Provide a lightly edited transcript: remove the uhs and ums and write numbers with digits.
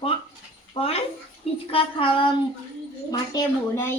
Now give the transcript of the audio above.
પણ હિંચકા ખાવા માટે બોલાવી.